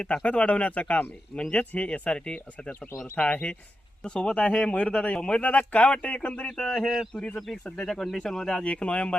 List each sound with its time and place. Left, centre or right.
0.0 s speech: left
6.8 s speech: centre
7.1 s speech: left
7.3 s speech: centre
8.6 s speech: centre